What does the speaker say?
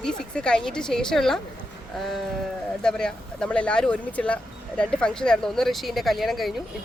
6 കഴിഞ്ഞിട്ട് ശേഷമുള്ള എന്താ പറയുക, നമ്മളെല്ലാവരും ഒരുമിച്ചുള്ള രണ്ട് ഫംഗ്ഷൻ ആയിരുന്നു. ഒന്ന് ഋഷീന്റെ കല്യാണം കഴിഞ്ഞു.